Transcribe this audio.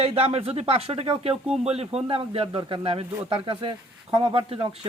এই দামের যদি 500 টাকাও কেউ কম বলি ফোন দেয়, আমাকে দেওয়ার দরকার নাই, আমি তার কাছে ক্ষমা প্রার্থী, আমাকে।